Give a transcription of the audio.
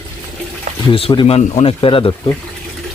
Huge পরিমাণ অনেক পেয়ারা ধরতো।